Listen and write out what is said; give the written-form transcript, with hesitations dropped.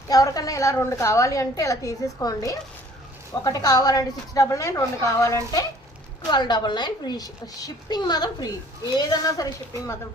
ఎవరికన్నా ఇలా రెండు కావాలి అంటే ఇలా తీసేసుకోండి. ఒకటి కావాలంటే 699, రెండు కావాలంటే 1299. ఫ్రీ షిప్పింగ్ మాత్రం ఫ్రీ. ఏదన్నా సరే షిప్పింగ్ మాత్రం.